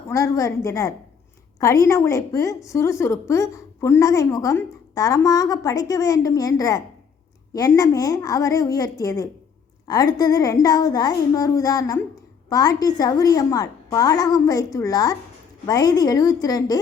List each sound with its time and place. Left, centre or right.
0.1 s a woman's voice: centre